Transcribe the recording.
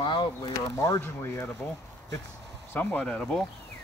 Mildly or marginally edible. It's somewhat edible.